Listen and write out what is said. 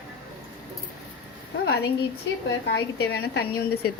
இப்போ வதங்கிடுச்சு. இப்போ காய்க்கு தேவையான தண்ணி வந்து சேர்த்து.